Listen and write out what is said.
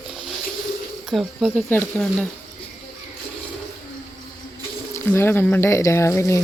കപ്പൊക്കെ കിടക്കണുണ്ട്. അതാണ് നമ്മുടെ രാവിലെ.